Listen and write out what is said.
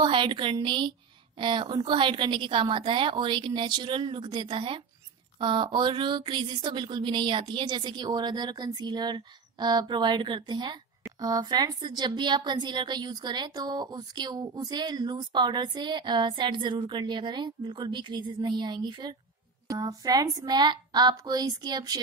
Hide करने के काम आता है और एक नेचुरल लुक देता है। और क्रीजेस तो बिल्कुल भी नहीं आती है जैसे कि और other concealer provide करते हैं। फ्रेंड्स, जब भी आप कंसीलर का यूज़ करें तो उसे लूज पाउडर से सेट ज़रूर कर लिया करें, बिल्कुल भी क्रीजेस नहीं आएंगी फिर। फ्रेंड्स, मैं आपको इसके अब